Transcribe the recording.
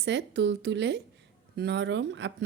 তুলতুলে নরম।